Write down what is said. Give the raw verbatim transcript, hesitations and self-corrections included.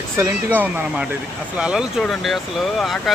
ఎక్సలెంట్గా ఉందన్నమాట ఇది. అసలు అలలు చూడండి, అసలు ఆకాశ.